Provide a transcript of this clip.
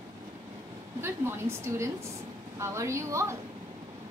Good morning, students. How are you all?